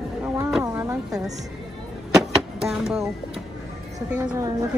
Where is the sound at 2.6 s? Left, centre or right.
Centre.